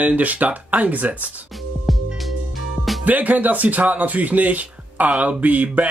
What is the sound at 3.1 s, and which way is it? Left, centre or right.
Speech, right.